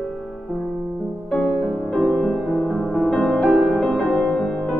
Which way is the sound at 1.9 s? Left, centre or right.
Centre.